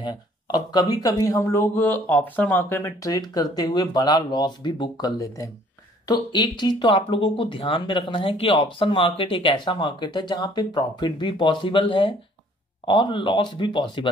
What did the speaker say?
हैं और कभी-कभी हम लोग ऑप्शन मार्केट में ट्रेड करते हुए बड़ा लॉस भी बुक कर लेते हैं। तो एक चीज तो आप लोगों को ध्यान में रखना है कि ऑप्शन मार्केट एक ऐसा मार्केट है जहां पे प्रॉफिट भी पॉसिबल है और लॉस भी पॉसिबल।